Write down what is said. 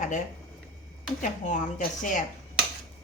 เด้อ มันจะหอมจะแซ่บ